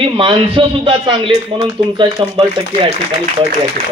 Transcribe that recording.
माणसं सुद्धा चांगली आहेत, म्हणून तुमचा 100% या ठिकाणी पट या ठिकाणी.